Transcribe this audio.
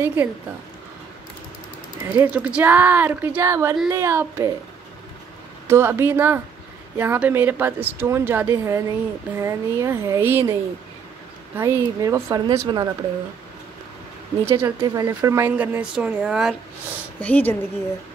नहीं खेलता। अरे रुक जा रुक जा, मर ले यहाँ पे। तो अभी ना यहाँ पे मेरे पास स्टोन ज़्यादा है नहीं, है नहीं है, है ही नहीं भाई। मेरे को फर्नेस बनाना पड़ेगा। नीचे चलते पहले, फिर माइन करने स्टोन। यार यही ज़िंदगी है।